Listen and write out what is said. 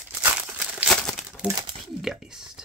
Polteageist.